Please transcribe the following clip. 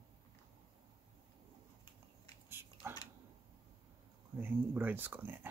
この辺ぐらいですかね。